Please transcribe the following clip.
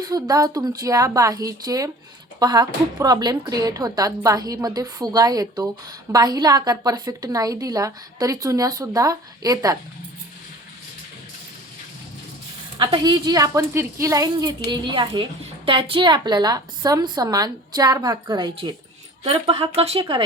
सुद्धा तुमच्या बाहीचे पहा खूप प्रॉब्लेम क्रिएट होतात. बाहीमध्ये फुगा येतो, बाहीला आकार परफेक्ट नाही दिला तरी चुन्यासुद्धा येतात. आता ही जी आपण तिरकी लाईन घेतलेली आहे त्याचे आपल्याला समसमान 4 भाग करायचे आहेत. तर पहा कसे करायचे.